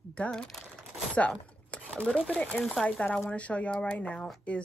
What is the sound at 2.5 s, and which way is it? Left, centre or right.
Speech, left.